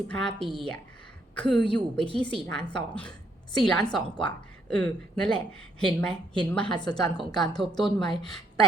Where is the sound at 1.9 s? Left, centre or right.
Left.